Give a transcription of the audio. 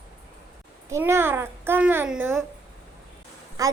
പിന്നെ ഉറക്കം വന്നു.